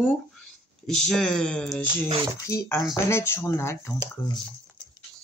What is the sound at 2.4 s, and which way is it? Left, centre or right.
Speech, left.